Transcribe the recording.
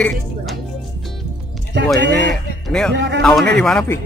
Wah, ini tahunnya di mana, Pi?